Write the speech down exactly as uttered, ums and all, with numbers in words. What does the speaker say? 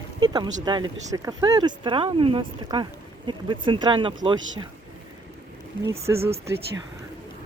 І там вже далі пішли кафе, ресторани. У нас така якби центральна площа. Місце зустрічі.